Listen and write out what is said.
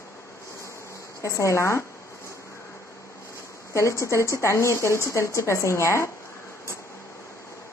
பிசையலாம். தெளித்து தெளித்து தண்ணியை தெளித்து தெளித்து பிசைங்க.